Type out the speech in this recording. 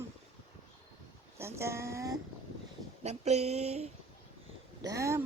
ดำจ้า ดำปลือ ดำ